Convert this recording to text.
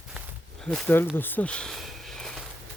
Evet değerli dostlar.